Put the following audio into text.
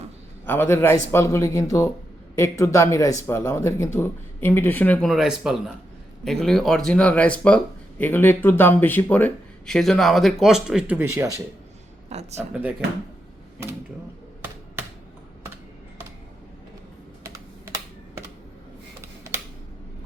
আমাদের রাইস পালগুলি কিন্তু একটু দামি রাইস পাল, আমাদের কিন্তু ইমিটেশনের কোনো রাইস পাল না, এগুলি অরিজিনাল রাইস পাল। এগুলি একটু দাম বেশি পড়ে, সেজন্য আমাদের কস্ট একটু বেশি আসে। আচ্ছা। আপনি দেখেন।